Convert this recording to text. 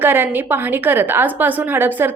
अधिकाऱ्यांनी पाहणी करत आजपासून हडपसर.